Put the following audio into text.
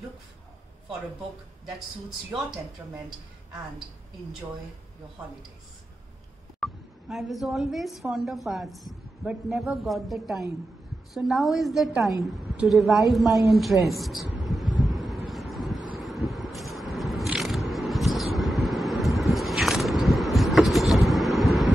Look for a book that suits your temperament and enjoy your holidays. I was always fond of arts, but never got the time. So now is the time to revive my interest.